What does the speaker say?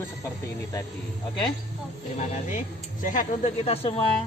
Seperti ini tadi. Oke? Terima kasih. Sehat untuk kita semua.